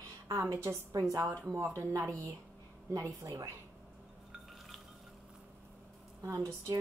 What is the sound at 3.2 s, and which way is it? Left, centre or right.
Speech, right.